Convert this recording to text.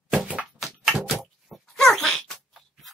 Okay.